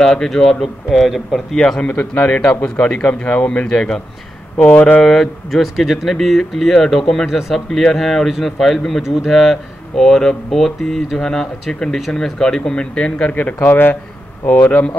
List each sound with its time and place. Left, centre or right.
0.0 s speech: centre
2.0 s speech: left
4.6 s speech: left
5.0 s speech: centre
13.3 s speech: left